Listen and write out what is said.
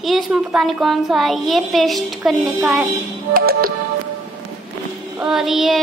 ये इसमें पता नहीं कौन सा है, ये पेस्ट करने का है। और ये।